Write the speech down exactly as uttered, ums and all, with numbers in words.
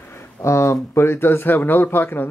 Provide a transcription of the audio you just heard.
Um, but it does have another pocket on